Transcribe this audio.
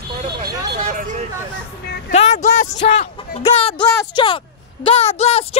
God bless Trump. God bless Trump. God bless Trump.